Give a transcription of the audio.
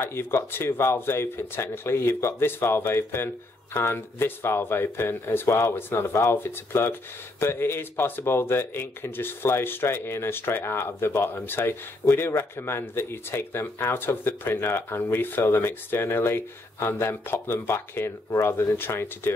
You've got two valves open technically. You've got this valve open and this valve open as well. It's not a valve, it's a plug, but it is possible that ink can just flow straight in and straight out of the bottom. So we do recommend that you take them out of the printer and refill them externally and then pop them back in rather than trying to do